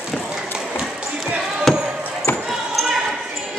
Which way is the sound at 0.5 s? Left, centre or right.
Centre.